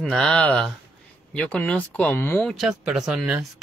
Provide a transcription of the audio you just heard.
Nada. Yo conozco a muchas personas.